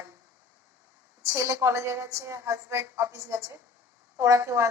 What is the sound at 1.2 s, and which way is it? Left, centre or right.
A woman's voice, right.